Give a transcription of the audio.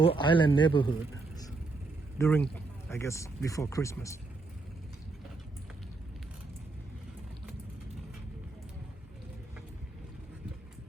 Island neighborhood during, I guess, before Christmas.